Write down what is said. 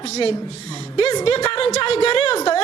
Bir şeyim. Biz bir karıncayı görüyoruz da.